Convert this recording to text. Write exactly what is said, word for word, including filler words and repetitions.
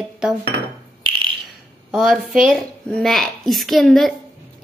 हूँ और फिर मैं इसके अंदर।